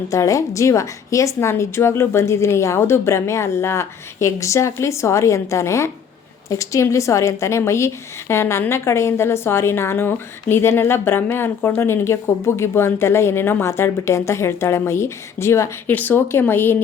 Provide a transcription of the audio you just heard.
ಅಂತಾಳೆ. ಜೀವ, ಎಸ್, ನಾನು ನಿಜವಾಗ್ಲೂ ಬಂದಿದ್ದೀನಿ, ಯಾವುದು ಭ್ರಮೆ ಅಲ್ಲ, ಎಕ್ಸಾಕ್ಟ್ಲಿ ಸಾರಿ ಅಂತಾನೆ, ಎಕ್ಸ್ಟ್ರೀಮ್ಲಿ ಸಾರಿ ಅಂತಾನೆ. ಮೈ, ನನ್ನ ಕಡೆಯಿಂದಲೂ ಸಾರಿ, ನಾನು ಇದನ್ನೆಲ್ಲ ಭ್ರಮೆ ಅಂದ್ಕೊಂಡು ನಿನಗೆ ಕೊಬ್ಬು ಗಿಬ್ಬು ಅಂತೆಲ್ಲ ಏನೇನೋ ಮಾತಾಡಿಬಿಟ್ಟೆ ಅಂತ ಹೇಳ್ತಾಳೆ ಮೈ. ಜೀವ, it's okay ಮೈ.